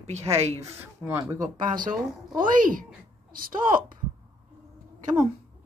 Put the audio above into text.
Behave. Right, we've got Basil. Oi! Stop! Come on.